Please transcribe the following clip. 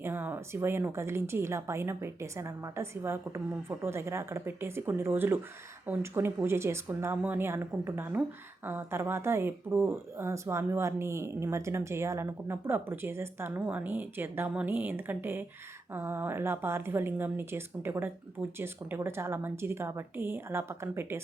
శివయ్యను కదిలించి ఇలా పైన పెట్టేశాను అనమాట. శివ కుటుంబం ఫోటో దగ్గర అక్కడ పెట్టేసి కొన్ని రోజులు ఉంచుకొని పూజ చేసుకుందాము అని అనుకుంటున్నాను. తర్వాత ఎప్పుడు స్వామివారిని నిమజ్జనం చేయాలనుకున్నప్పుడు అప్పుడు చేసేస్తాను అని చేద్దాము అని. ఎందుకంటే అలా పార్థివలింగంని చేసుకుంటే కూడా, పూజ చేసుకుంటే కూడా చాలా మంచిది కాబట్టి అలా పక్కన పెట్టేసి.